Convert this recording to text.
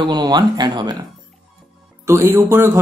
কোনো 1 অ্যাড হবে না। তো এই উপরের ঘর।